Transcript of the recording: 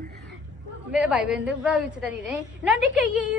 मेरो भाइ बहिनी त पुरा उयो छ त्यहाँनिर है, नदेख।